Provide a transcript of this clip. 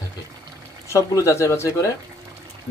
থাকে। সবগুলো যাচাই বাছাই করে।